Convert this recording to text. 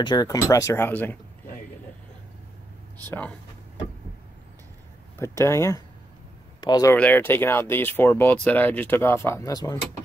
Compressor housing. Now you're getting it. So, but yeah. Paul's over there taking out these four bolts that I just took off on this one.